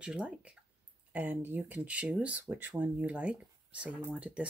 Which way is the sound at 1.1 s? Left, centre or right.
Right.